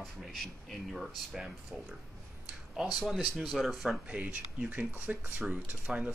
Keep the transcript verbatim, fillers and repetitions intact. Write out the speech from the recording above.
Confirmation in your spam folder. Also on this newsletter front page, you can click through to find the